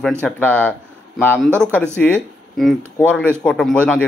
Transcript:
Friends, అట్లా నా అందరూ కలిసి కూరలు వేసుకోవటం, భోజనం.